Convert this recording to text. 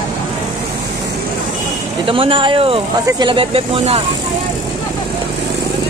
Dito muna kayo, kasi sila Bep Bep muna.